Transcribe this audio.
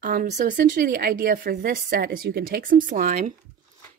So essentially the idea for this set is you can take some slime,